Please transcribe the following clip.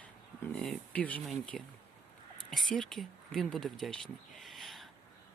Півжменьки сірки, він буде вдячний.